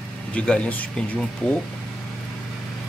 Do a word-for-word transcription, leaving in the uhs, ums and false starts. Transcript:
De galinha suspendi um pouco.